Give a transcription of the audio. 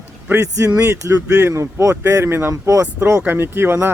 Прицінить людину по термінам, по строкам, які вона.